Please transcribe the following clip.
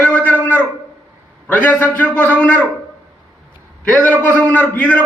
మధ్యలో ఉన్నారు, ప్రజా సంక్షేమం కోసం ఉన్నారు, పేదల కోసం ఉన్నారు, బీదల.